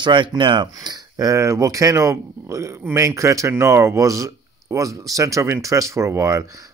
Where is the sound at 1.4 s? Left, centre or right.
Right.